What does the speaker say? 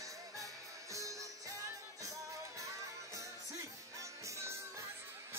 Sí.